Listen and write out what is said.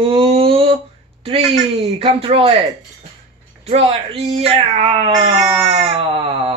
3, come throw it. Throw it. Yeah!